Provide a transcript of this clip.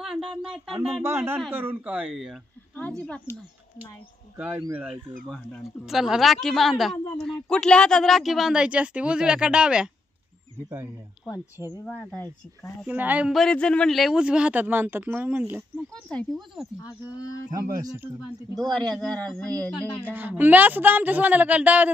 भांडण नाही. आणि मग भांडण करून काय? अजिबात नाही. काय मिळायचं भांडण करून? चला राखी बांधा. कुठल्या हातात राखी बांधायची असते, उजव्या का डाव्या? हे काय आहे? कोणचे बी बांधायची काय. नाही, बरेच जण म्हणले उजव्या हातात बांधतात म्हणून म्हणलं. मग कोणता आहे ते उजवाच आहे. थांबा असं करू. दोऱ्या जरा लय लांब. मी सुद्धा आमच्या सोन्याला काल डाव्या.